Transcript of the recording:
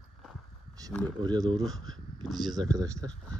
Şimdi oraya doğru gideceğiz arkadaşlar.